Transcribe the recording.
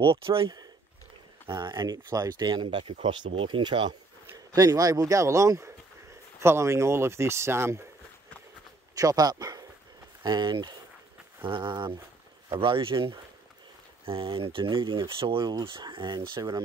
Walk through, and it flows down and back across the walking trail. So anyway, we'll go along following all of this chop up and erosion and denuding of soils and see what I